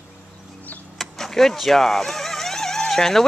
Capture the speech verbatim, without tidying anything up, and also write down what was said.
Good job. Turn the